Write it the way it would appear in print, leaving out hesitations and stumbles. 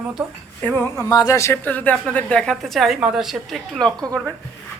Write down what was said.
মতো। এবং মাজার শেপটা যদি আপনাদের দেখাতে চাই, মাজার শেপটা একটু লক্ষ্য করবেন।